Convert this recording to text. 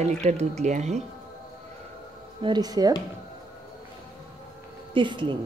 Litre दूध लिया है और इसे अब पीस लेंगे।